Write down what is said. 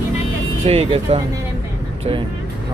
Sí, que está. Sí.